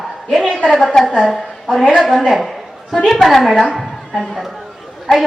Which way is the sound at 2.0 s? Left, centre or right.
Centre.